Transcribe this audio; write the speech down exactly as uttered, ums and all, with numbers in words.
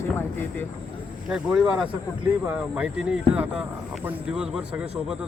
माहिती येते. नाही, गोळीबार असं कुठलीही मा- माहिती नाही. इथं आता आपण दिवसभर सगळे सोबतच.